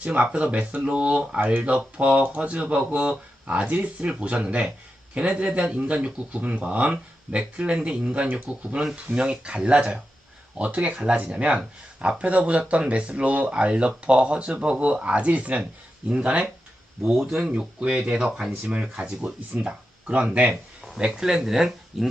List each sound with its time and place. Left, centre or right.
0.0 s speech: right
10.9 s speech: centre
17.0 s speech: centre
17.5 s speech: centre
21.1 s speech: centre